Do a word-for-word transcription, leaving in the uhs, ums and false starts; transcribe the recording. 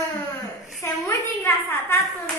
Isso é muito engraçado, tá tudo.